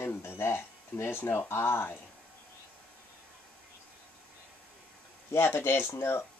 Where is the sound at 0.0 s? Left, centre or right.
Left.